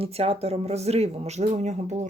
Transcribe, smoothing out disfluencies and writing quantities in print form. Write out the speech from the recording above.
Ініціатором розриву. Можливо, в нього було.